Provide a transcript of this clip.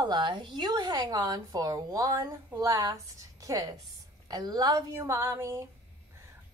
You hang on for one last kiss. I love you, Mommy.